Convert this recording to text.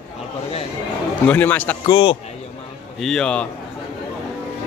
Nggone Mas Teguh. Iya.